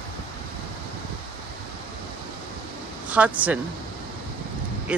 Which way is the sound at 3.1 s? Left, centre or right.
Centre.